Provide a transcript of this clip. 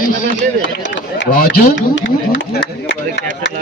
Raju.